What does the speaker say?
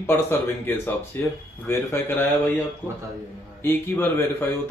पर सर्विंग के हिसाब से। वेरीफाई कराया भाई आपको? बता दिया। एक ही बार वेरीफाई होता।